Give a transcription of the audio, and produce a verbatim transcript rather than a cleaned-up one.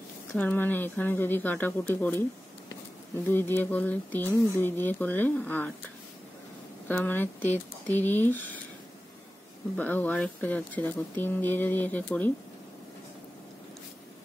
তার মানে এখানে যদি কাটাকুটি করি, দুই দিয়ে করলে তিন, দুই দিয়ে করলে আট, তার মানে তেত্রিশ। ও আরেকটা যাচ্ছে দেখো, তিন দিয়ে যদি একে করি।